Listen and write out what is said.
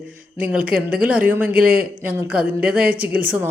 നിങ്ങൾക്ക് എന്തെങ്കിലും അറിയുമെങ്കിൽ ഞങ്ങൾക്ക് അതിന്റേതായ ചികിത്സ.